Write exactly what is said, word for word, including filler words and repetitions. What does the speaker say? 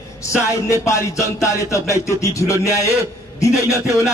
सायद नेपाली जनताले तपाईलाई त्यति ठुलो न्याय दिँदैनथे होला।